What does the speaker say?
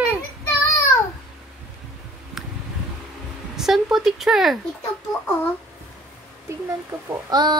Ano to? Saan po, teacher? Ito po, oh. Tingnan ko po.